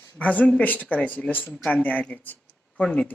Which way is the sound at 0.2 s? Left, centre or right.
Left.